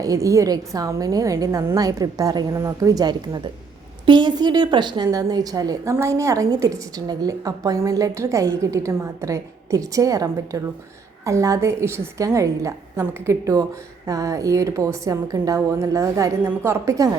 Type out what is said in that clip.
ഈ ഒരു എക്സാമിന് വേണ്ടി നന്നായി പ്രിപ്പയർ ചെയ്യണം എന്നൊക്കെ വിചാരിക്കുന്നത്. PSCയുടെ ഒരു പ്രശ്നം എന്താണെന്ന് വെച്ചാൽ, നമ്മളതിനെ ഇറങ്ങി തിരിച്ചിട്ടുണ്ടെങ്കിൽ അപ്പോയിൻമെൻറ്റ് ലെറ്റർ കയ്യിൽ കിട്ടിയിട്ട് മാത്രമേ തിരിച്ചേ കയറാൻ പറ്റുള്ളൂ. അല്ലാതെ വിശ്വസിക്കാൻ കഴിയില്ല. നമുക്ക് കിട്ടുമോ, ഈ ഒരു പോസ്റ്റ് നമുക്ക് ഉണ്ടാവുമോ എന്നുള്ള കാര്യം നമുക്ക് ഉറപ്പിക്കാൻ കഴിയില്ല.